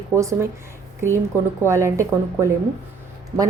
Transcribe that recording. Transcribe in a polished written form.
కోసమే క్రీమ్ కొనుక్కోవాలంటే కొనుక్కోలేము. మన.